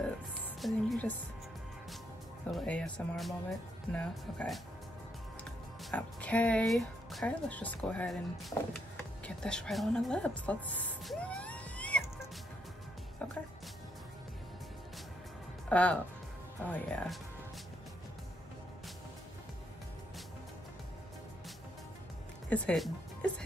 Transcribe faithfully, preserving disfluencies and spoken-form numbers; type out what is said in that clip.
I think you just, little A S M R moment. No? Okay. Okay. Okay, let's just go ahead and get this right on the lips. Let's see. Okay. Oh, oh yeah. It's hitting. It's